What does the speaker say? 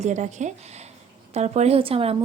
দিয়ে রাখে। তারপরে হচ্ছে আমার আম্মু।